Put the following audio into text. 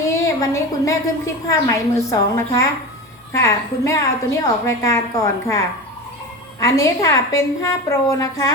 วันนี้คุณแม่ขึ้นคลิปผ้าไหมมือสองนะคะ ค่ะ คุณแม่เอาตัวนี้ออกรายการก่อนค่ะ อันนี้ค่ะเป็นผ้าโปรนะคะ